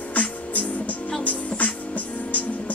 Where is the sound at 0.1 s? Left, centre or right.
Left.